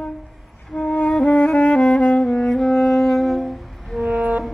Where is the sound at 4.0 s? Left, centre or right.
Right.